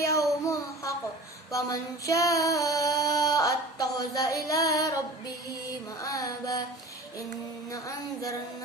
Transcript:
Yaumul haqq faman syaa'a ittakhadha ila rabbih ma'aba. Inna anzarna.